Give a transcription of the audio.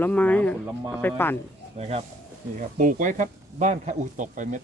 ไม้อะ น้ำผลไม้ เอาไปปั่น นะครับนี่ครับปลูกไว้ครับบ้านใครอุ้ยตกไปเม็ด